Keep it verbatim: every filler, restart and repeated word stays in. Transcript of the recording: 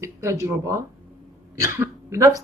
التجربة بنفس.